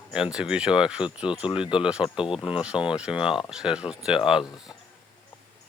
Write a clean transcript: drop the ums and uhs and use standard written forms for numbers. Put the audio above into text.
এনসিপিসহ ১৪৪ দলের শর্ত পূরণের সময়সীমা শেষ হচ্ছে আজ।